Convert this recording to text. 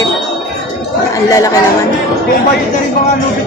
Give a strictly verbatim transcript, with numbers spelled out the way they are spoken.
Ang lalaki naman. Kung budget na rin mga lubid.